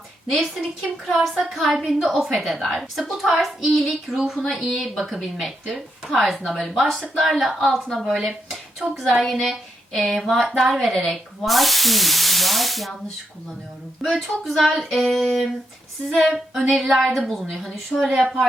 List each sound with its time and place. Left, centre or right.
0.5 s a woman's voice: centre
1.7 s a woman's voice: centre
4.1 s a woman's voice: centre
14.0 s a woman's voice: centre
18.0 s a woman's voice: right